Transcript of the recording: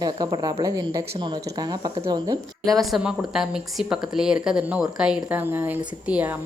வெக்கப்படுறாப்புல. இது இண்டக்ஷன் ஒன்று வச்சுருக்காங்க. பக்கத்தில் வந்து இலவசமாக கொடுத்தாங்க. மிக்சி பக்கத்துலேயே இருக்குது. அது இன்னும் ஒர்க் ஆகிட்டு தான் எங்கள் சித்தி.